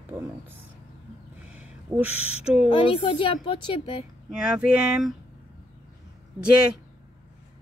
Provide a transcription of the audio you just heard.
Pomoc. Už tu... Oni chodia po tebe. Ja viem. Kde?